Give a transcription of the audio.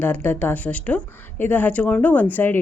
ಅರ್ಧ ತಾಸಷ್ಟು. ಇದು ಹಚ್ಕೊಂಡು ಒಂದು ಸೈಡ್.